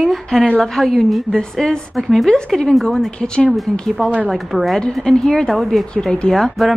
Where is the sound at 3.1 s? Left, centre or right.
Centre.